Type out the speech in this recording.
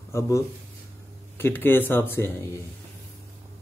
अब किट के हिसाब से हैं ये।